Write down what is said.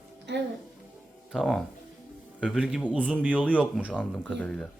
Evet. Tamam. Öbürü gibi uzun bir yolu yokmuş anladığım kadarıyla.